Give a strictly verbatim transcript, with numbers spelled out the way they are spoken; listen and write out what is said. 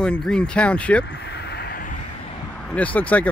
In Greene Township. And this looks like a